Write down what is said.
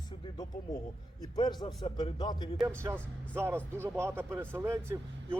Сюди допомогу. І перш за все передати від зараз дуже багато переселенців. І